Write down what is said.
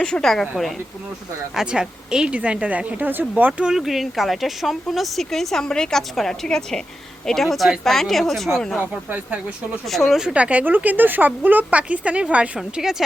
1500 টাকা করে। 1500 টাকা। আচ্ছা, এই ডিজাইনটা দেখ, এটা হচ্ছে bottle green colour, এটা সম্পূর্ণ সিকোয়েন্স আমবারের কাজ করা, ঠিক আছে? এটা হচ্ছে প্যান্ট, এ হচ্ছে ওড়না। অফার প্রাইস থাকবে 1600 টাকা। 1600 টাকা। এগুলো কিন্তু সবগুলো পাকিস্তানি ভার্সন, ঠিক আছে?